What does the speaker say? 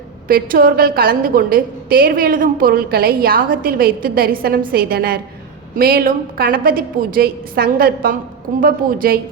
பெற்றோர்கள் கலந்து கொண்டு தேர்வு எழுதும் பொருட்களை யாகத்தில் வைத்து தரிசனம் செய்தனர். மேலும் கணபதி பூஜை, சங்கல்பம், கும்ப பூஜை.